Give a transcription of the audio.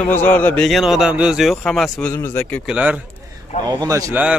Bozorda begona odamni o'zi yo'q, hammasi o'zimizda aka ukalar, obunachilar.